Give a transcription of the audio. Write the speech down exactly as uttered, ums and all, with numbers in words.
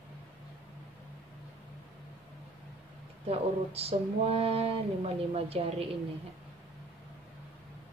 Kita urut semua lima-lima jari ini.